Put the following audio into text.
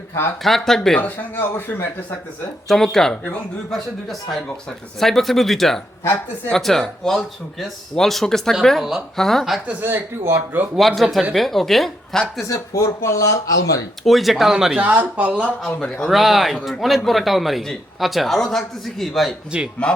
খাট। খাট থাকবে। তার সঙ্গে অবশ্যই ম্যাট্রেস থাকতেছে। চমৎকার। এবং দুই পাশে দুইটা সাইড বক্স থাকতেছে। সাইড বক্স থাকবে দুইটা। থাকতেছে ওয়াল শোকেস। ওয়াল শোকেস থাকবে। হ্যাঁ হ্যাঁ। থাকতেছে একটি ওয়ার্ডরোব। ওয়ার্ডরোব থাকবে, ওকে। থাকতেছে ফোর পাল্লার আলমারি। ওই যে একটা আলমারি। চার পাল্লার আলমারি। রাইট, অনেক বড় একটা আলমারি। জি। আচ্ছা। আরো থাকতেছে কি ভাই? জি। মা।